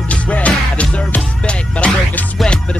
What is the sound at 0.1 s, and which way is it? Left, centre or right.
Music, left.